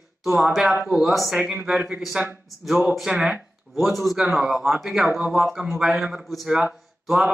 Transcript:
तो वहां पे आपको होगा सेकंड वेरिफिकेशन जो ऑप्शन है वो चूज करना होगा। वहां पे क्या होगा, वो आपका मोबाइल नंबर पूछेगा, तो आप